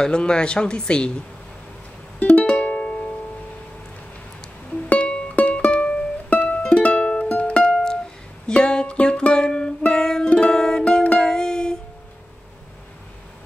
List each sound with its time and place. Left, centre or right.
0.0 s speech: centre
2.1 s music: left
4.8 s music: left
7.7 s music: centre